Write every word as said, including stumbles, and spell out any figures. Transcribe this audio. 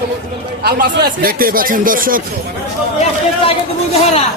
দেখতেই পাচ্ছেন দর্শক।